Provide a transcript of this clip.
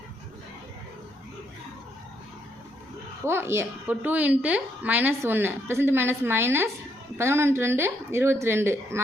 இப்போ 2 into -1 plus into minus minus 11 into 2 22.